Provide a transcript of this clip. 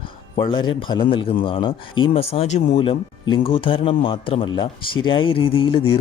വളരെ ഫലം നൽകുന്നതാണ്. ഈ മസാജ് മൂലം ലിംഗോദ്ധാരണം മാത്രമല്ല, ശരിയായ രീതിയിൽ.